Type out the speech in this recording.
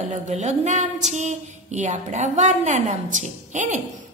અલગ અલગ નામ છે. એ આપણા વારના નામ છે, હે ને?